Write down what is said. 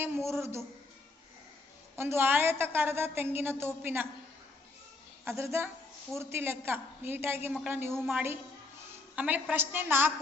ಮೂರರದ್ದು ಒಂದು ಆಯತಾಕಾರದ ತೆಂಗಿನ ತೋಪಿನ ಅದ್ರದ್ದು ಪೂರ್ತಿ ಲೆಕ್ಕ ನೀಟಾಗಿ ಮಕ್ಕಳ ನೀವು ಮಾಡಿ. ಆಮೇಲೆ ಪ್ರಶ್ನೆ 4.